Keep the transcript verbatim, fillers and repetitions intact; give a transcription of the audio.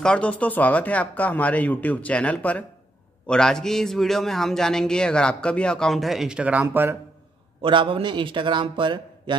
नमस्कार दोस्तों, स्वागत है आपका हमारे यूट्यूब चैनल पर। और आज की इस वीडियो में हम जानेंगे अगर आपका भी अकाउंट है इंस्टाग्राम पर और आप अपने इंस्टाग्राम पर।